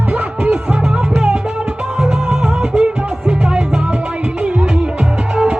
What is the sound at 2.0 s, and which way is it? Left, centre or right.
Music, centre.